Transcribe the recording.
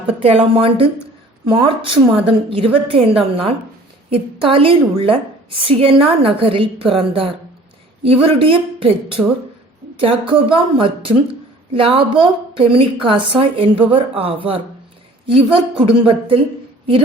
47ஆம் ஆண்டு மார்ச் மாதம் 25ஆம் நாள் இத்தாலியில் உள்ள சியனா நகரில் பிறந்தார். இவருடைய பெற்றோர் ஜாக்கோபா மற்றும் லாபோ பெமினிகாசா என்பவர் ஆவார். இவர் குடும்பத்தில்